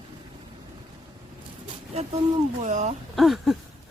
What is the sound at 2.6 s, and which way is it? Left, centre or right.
Speech, right.